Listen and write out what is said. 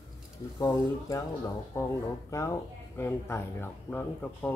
Với con với cháu, độ con độ cháu, đem tài lộc đến cho con.